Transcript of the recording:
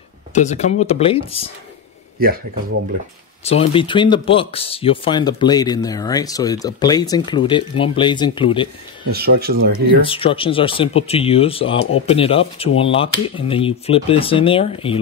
Does it come with the blades? Yeah, it comes with one blade. So in between the books, you'll find the blade in there, right? So the blade's included, one blade's included. Instructions are here. Instructions are simple to use. Open it up to unlock it, and then you flip this in there, and you